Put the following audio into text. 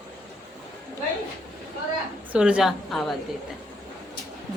So जा, आवाज देता है।